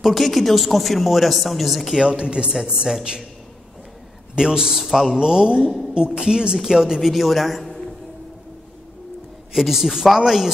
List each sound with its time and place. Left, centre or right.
0.0 s a man's voice: centre
2.0 s speech: right
4.4 s speech: centre
4.8 s a man's voice: centre
5.1 s speech: centre
7.0 s a man's voice: centre
9.5 s speech: centre